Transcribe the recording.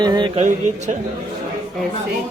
કયું ગીત છે? ऐसे.